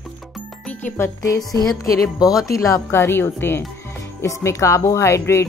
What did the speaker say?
अरबी के पत्ते सेहत के लिए बहुत ही लाभकारी होते हैं। इसमें कार्बोहाइड्रेट,